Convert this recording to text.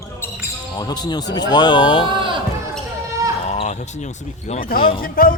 혁신이 형 수비 좋아요. 아, 혁신이 형 수비 기가 막히네요.